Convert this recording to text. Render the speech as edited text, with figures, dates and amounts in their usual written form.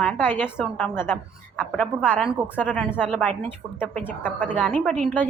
అని ట్రై చేస్తూ ఉంటాం కదా. అప్పుడప్పుడు వారానికి ఒకసారి రెండుసార్లు బయట నుంచి ఫుడ్ తెప్పించక తప్పదు కానీ, బట్ ఇంట్లో.